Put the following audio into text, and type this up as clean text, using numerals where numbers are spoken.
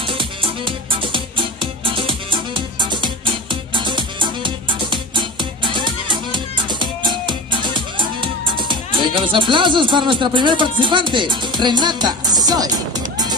Vengan los aplausos para nuestra primera participante, Renata Soy.